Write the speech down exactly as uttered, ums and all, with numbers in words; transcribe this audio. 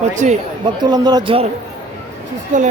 వచ్చి భక్తులందరూ వచ్చారు. చూసుకోలే.